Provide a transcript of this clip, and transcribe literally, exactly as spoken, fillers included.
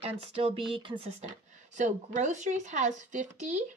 and still be consistent. So groceries has fifty.